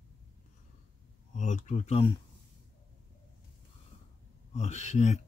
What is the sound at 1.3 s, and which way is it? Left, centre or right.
Speech, left.